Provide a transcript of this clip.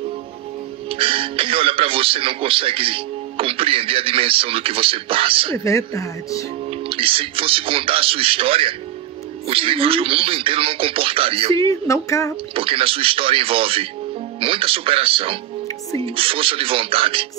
Quem olha pra você não consegue compreender a dimensão do que você passa. É verdade. E se fosse contar a sua história, os livros do mundo inteiro não comportariam. Sim, não cabe. Porque na sua história envolve muita superação, Sim. força de vontade.